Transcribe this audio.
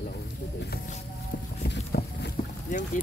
Nhưng chị.